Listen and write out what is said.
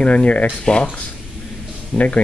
On your Xbox. Not going.